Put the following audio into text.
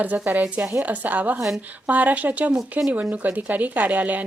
अर्ज करायचे आहे, असं आवाहन महाराष्ट्राच्या मुख्य निवडणूक अधिकारी कार्यालयाने.